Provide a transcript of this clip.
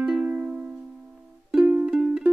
(no speech)